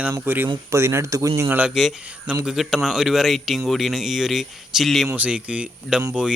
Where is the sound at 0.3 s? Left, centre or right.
Right.